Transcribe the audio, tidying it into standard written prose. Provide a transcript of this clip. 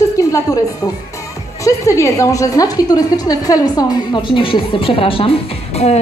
Wszystkim dla turystów. Wszyscy wiedzą, że znaczki turystyczne w Helu są, no czy nie wszyscy, przepraszam.